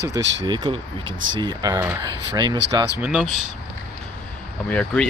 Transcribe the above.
Of this vehicle, we can see our frameless glass windows, and we are greeted.